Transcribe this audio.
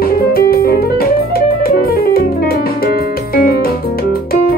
(no speech)